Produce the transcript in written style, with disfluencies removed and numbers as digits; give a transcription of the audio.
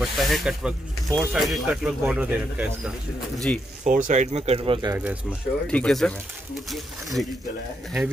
दुपट्टा है cutwork, 4 sided cutwork border दे रखा है इसका। जी। 4 साइड में कटवर्क आएगा इसमें। ठीक है सर। जी। हैवी।